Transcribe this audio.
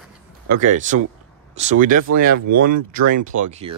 Okay, so we definitely have one drain plug here.